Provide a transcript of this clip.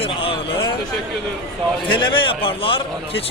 Ağını. Teşekkür ediyorum. Sağ olun. Teleme yaparlar. Keçi.